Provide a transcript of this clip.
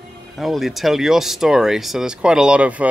How will you tell your story? So there's quite a lot of